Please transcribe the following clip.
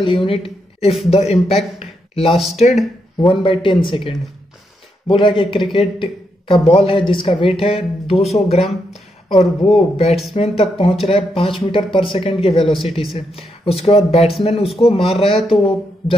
Unit if the impact lasted 1/10 second. बोल रहा है कि क्रिकेट का बॉल है जिसका वेट है 200 ग्राम और वो बैट्समैन तक पहुंच रहा है 5 मीटर पर सेकंड के वेलोसिटी से। उसके बाद बैट्समैन उसको मार रहा है तो वो